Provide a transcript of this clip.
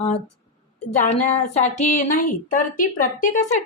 जाण्यासाठी नाही, तर ती प्रत्येकासाठी.